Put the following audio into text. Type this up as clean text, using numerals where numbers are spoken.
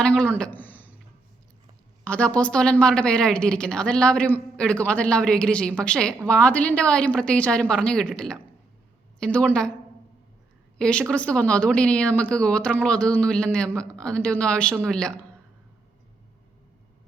സ്ഥാനങ്ങളുണ്ട്. അത് അപ്പോസ്തോലന്മാരുടെ പേരാണ് എഴുതിയിരിക്കുന്നത്. അതെല്ലാവരും എടുക്കും, അതെല്ലാവരും എഗ്രി ചെയ്യും. പക്ഷേ വാതിലിന്റെ കാര്യം പ്രത്യേകിച്ച് ആരും പറഞ്ഞു കേട്ടിട്ടില്ല. എന്തുകൊണ്ടാണ്? യേശുക്രിസ്തു വന്നു, അതുകൊണ്ട് ഇനി നമുക്ക് ഗോത്രങ്ങളോ അതൊന്നും ഇല്ലെന്ന്, അതിന്റെ ഒന്നും ആവശ്യമൊന്നുമില്ല.